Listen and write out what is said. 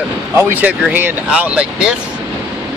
Always have your hand out like this.